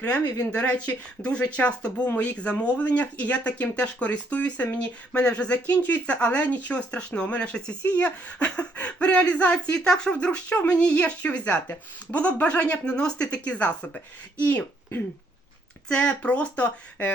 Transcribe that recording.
Крем, і він, до речі, дуже часто був в моїх замовленнях, і я таким теж користуюся. Мене вже закінчується, але нічого страшного. У мене ще CC є в реалізації, так що вдруг що, мені є що взяти. Було б бажання б наносити такі засоби. І це просто.